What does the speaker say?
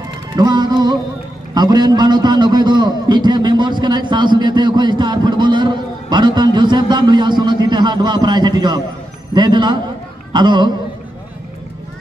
नोआ दो अबरेन बानोतान ओकोय दो इठे मेंबर्स कना सासु गेते ओकोय स्टार फुटबॉलर बानोतान जोसेफ दा नुया सोनती ते हा नोआ प्राइज हटिजो दे दिला। आदो।